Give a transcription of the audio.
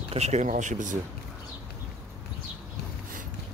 كاش كاين غاشي بزاف.